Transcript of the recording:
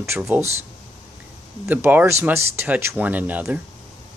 Intervals. The bars must touch one another.